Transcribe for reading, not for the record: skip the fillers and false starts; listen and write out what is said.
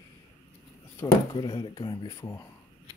I thought I could have had it going before.